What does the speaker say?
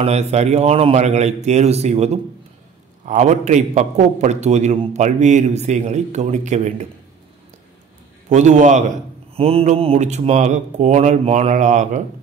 சரியான மரங்களை தேர்வு செய்வதும் அவற்றை பக்குவப்படுத்துவதிலும் பல்வேறு விஷயங்களை கவனிக்க வேண்டும். பொதுவாக முண்டும் முடிச்சுமாக கோணல் மாணலாக.